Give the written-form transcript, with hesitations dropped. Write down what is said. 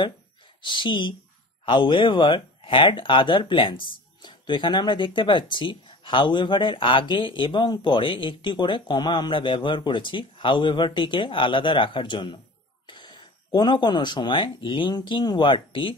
She however had other plans. তো এখানে আমরা দেখতে পাচ্ছি হাউএভারের আগে এবং পরে একটি করে কমা আমরা ব্যবহার করেছি হাউএভারটিকে আলাদা রাখার জন্য। কোনো কোনো সময় লিঙ্কিং ওয়ার্ডটি